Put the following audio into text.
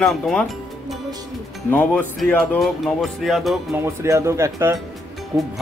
নাম তোমার? নবশ্রী আদক। নবশ্রী আদক, নবশ্রী আদক একটা খুব।